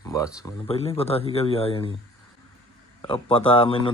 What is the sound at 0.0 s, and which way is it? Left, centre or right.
Speech, centre.